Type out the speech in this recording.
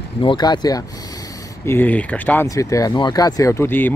Ну, акація і каштан цвіте, ну, акація тут її.